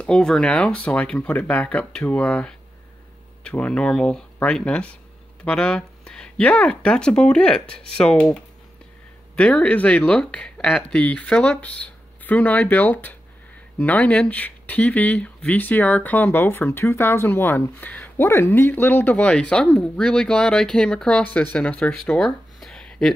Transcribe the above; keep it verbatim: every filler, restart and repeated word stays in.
Over now, so I can put it back up to a, to a normal brightness. But uh, yeah, that's about it. So there is a look at the Philips Funai built nine inch T V V C R combo from two thousand one. What a neat little device. I'm really glad I came across this in a thrift store. It